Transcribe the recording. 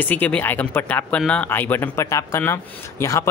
किसी के भी आइकन पर टैप करना, आई बटन पर टैप करना, यहाँ पर।